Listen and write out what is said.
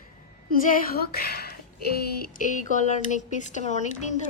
যাই হোক, এই গলার নেক পিসটা আমার অনেক দিন ধরে।